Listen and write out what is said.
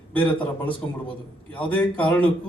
ಬೇರೆ ಥರ ಬಳಸ್ಕೊಂಡ್ಬಿಡ್ಬೋದು. ಯಾವುದೇ ಕಾರಣಕ್ಕೂ.